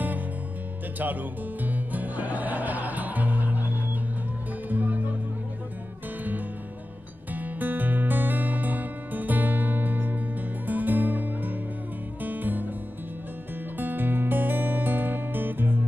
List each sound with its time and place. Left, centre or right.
1.6 s music: right
7.3 s music: right
13.7 s music: right